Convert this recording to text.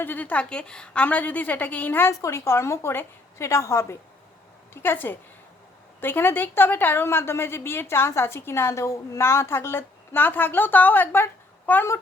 যদি থাকে, আমরা যদি সেটাকে ইনহ্যান্স করি কর্ম করে, সেটা হবে, ঠিক আছে? তো এখানে দেখতে হবে ট্যারোর মাধ্যমে যে বিয়ের চান্স আছে কি না আদৌ, না থাকলেও তাও একবার কর্ম।